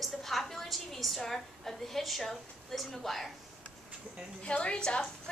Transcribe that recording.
Is the popular TV star of the hit show Lizzie McGuire. Hilary Duff.